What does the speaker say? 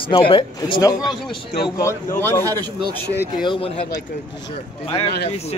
No, it's no. One had a milkshake, and the other one had like a dessert. They did not have food.